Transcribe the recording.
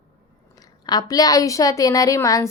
आपल्या आयुष्यात येणारी माणसं.